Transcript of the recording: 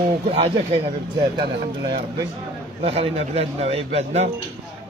وكل حاجة كاينه في الجزائر تاعنا، الحمد لله يا ربي. الله يخلينا بلادنا وعبادنا.